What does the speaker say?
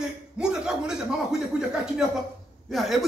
Mtu anataka kuonyesha mama, kuja kuja, kaa chini hapa. Ya, hebu.